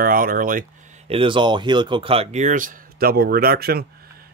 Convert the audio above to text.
Out early. It is all helical cut gears, double reduction.